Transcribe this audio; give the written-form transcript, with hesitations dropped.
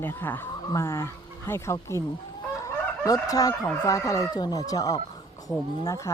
เนี่ยค่ะมาให้เขากิน รสชาติของฟ้าทะลายโจรเนี่ยจะออกขมนะคะ